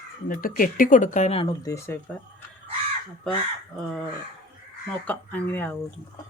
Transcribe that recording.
എന്നിട്ട് കെട്ടിക്കൊടുക്കാനാണ് ഉദ്ദേശം ഇപ്പം. അപ്പോൾ നോക്കാം അങ്ങനെയാവുമെന്ന്.